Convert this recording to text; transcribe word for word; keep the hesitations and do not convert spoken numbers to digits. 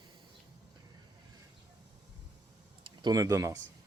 То не до нас.